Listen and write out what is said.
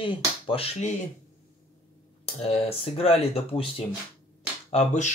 Пошли, сыграли, допустим, АБ6.